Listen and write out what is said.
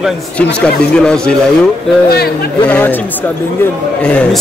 Chims Kabengele ozela yo. Chims Kabengele.